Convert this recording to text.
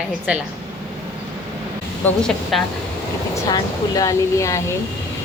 आहे. चला, बघू शकता किती छान फुलं आलेली आहे.